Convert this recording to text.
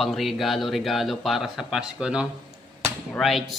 Pangregalo-regalo para sa Pasko, no? Alright.